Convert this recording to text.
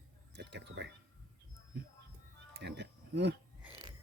ยัดแก็บเข้าไป แน่นแท้